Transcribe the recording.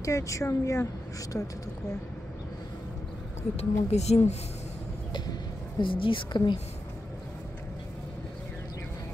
О чем я? Что это такое? Какой-то магазин с дисками.